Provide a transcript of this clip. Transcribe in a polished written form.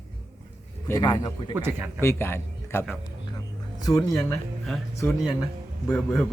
ผู้จัดการครับ ผู้จัดการ ผู้จัดการครับ ครับ ครับ ศูนย์อิหยังนะ ฮะ ศูนย์อิหยังนะ เบอร์